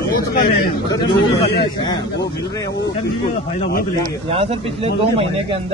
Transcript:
वो मिल रहे हैं वो बिल्कुल। फायदा बहुत। यहाँ सर पिछले 2 महीने के अंदर।